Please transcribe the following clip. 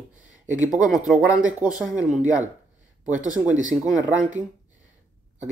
Equipo que mostró grandes cosas en el Mundial. Puesto 55 en el ranking. Aquí.